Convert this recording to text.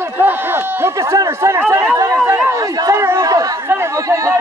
Back here. Luca, center, center, center, center, center, center, Luca, center. Okay.